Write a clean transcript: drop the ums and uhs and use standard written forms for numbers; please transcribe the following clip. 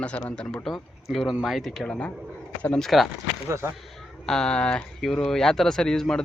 Sir ಅಂತ ಅಂದ್ಬಿಟ್ಟು ಇವರೊಂದು ಮಾಹಿತಿ ಕೇಳೋಣ. ಸರ್, ನಮಸ್ಕಾರ. ಸರ್. ಇವರು ಯಾವ ಥರ ಸರ್ ಯೂಸ್ ಮಾಡೋದು?